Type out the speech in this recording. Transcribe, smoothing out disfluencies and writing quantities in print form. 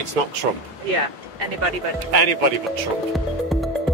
It's not Trump. Yeah, anybody but Trump. Anybody but Trump.